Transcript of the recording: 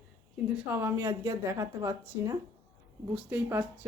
কিন্তু সব আমি আজকে আর দেখাতে পারছি না, বুঝতেই পারছো।